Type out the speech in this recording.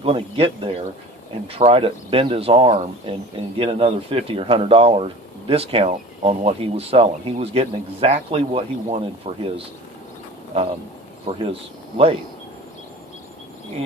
Going to get there and try to bend his arm and get another $50 or $100 discount on what he was selling. He was getting exactly what he wanted for his lathe.